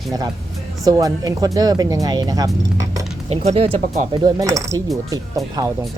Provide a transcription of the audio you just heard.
นะครับ ส่วน encoder เป็นยังไงนะครับ encoder จะประกอบไปด้วยแม่เหล็กที่อยู่ติดตรงเพลาตรงก